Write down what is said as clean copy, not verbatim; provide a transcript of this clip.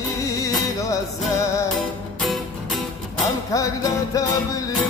Глаза. Там когда-то были.